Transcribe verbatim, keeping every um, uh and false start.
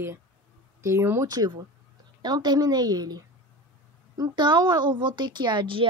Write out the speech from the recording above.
Tem um motivo. Eu não terminei ele. Então eu vou ter que adiar.